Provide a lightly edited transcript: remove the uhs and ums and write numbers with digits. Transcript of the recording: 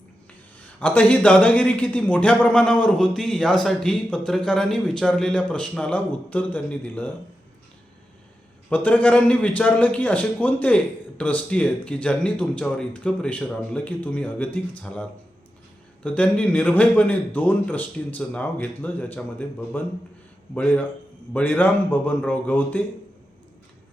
आता ही दादागिरी किती मोठ्या प्रमाणावर होती यासाठी पत्रकारांनी विचारलेल्या प्रश्नाला उत्तर त्यांनी दिलं. पत्रकारांनी विचारलं की असे कोणते ट्रस्टी आहेत की ज्यांनी तुमच्यावर इतकं प्रेशर आणलं की तुम्ही अगतिक झालात? तर त्यांनी निर्भयपणे दोन ट्रस्टींचं नाव घेतलं, ज्याच्यामध्ये बळीराम बबनराव गवते.